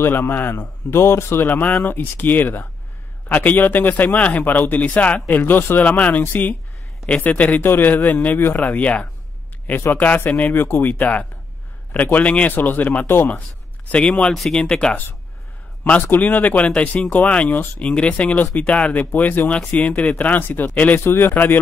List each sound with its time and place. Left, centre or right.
0.0 s a man's voice: left
1.5 s a man's voice: left
7.6 s a man's voice: left
8.6 s a man's voice: left
10.9 s speech: left
13.9 s speech: left
14.3 s speech: centre
14.6 s speech: centre
15.8 s a man's voice: left